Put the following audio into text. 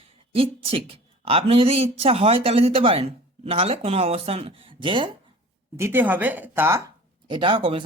ইচ্ছিক, আপনি যদি ইচ্ছা হয় তাহলে দিতে পারেন, নাহলে কোনো অবস্থান যে দিতে হবে তা এটা।